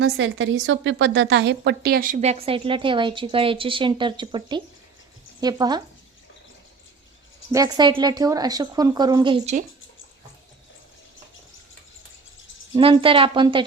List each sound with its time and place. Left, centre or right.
0.0 s a woman's voice: right; by 5.8 s centre
7.5 s a woman's voice: centre
12.7 s a woman's voice: right